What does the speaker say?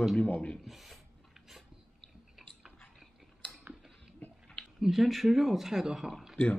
没毛病。你先吃肉菜多好。对呀。